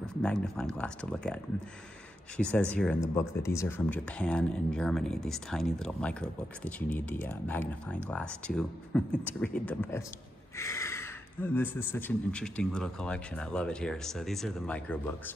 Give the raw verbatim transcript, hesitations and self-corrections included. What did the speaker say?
Magnifying glass to look at. And she says here in the book that these are from Japan and Germany, these tiny little microbooks that you need the uh, magnifying glass to, to read them with. And this is such an interesting little collection. I love it here. So these are the microbooks.